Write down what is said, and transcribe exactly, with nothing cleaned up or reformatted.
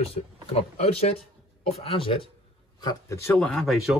Dus de knop uitzet of aanzet, gaat hetzelfde aan waar je zelf.